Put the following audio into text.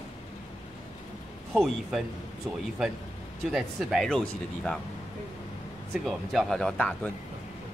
后一分，左一分，就在赤白肉际的地方，这个我们叫它叫大敦。